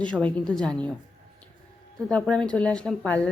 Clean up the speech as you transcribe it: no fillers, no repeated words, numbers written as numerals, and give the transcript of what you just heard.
সবাই কিন্তু জানিও। তো তারপরে আমি চলে আসলাম পার্লার।